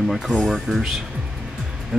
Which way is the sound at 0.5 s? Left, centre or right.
Centre.